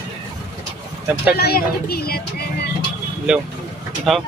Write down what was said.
तब तक ठंडा चलो यही पी लेते हैं। लो उठाओ।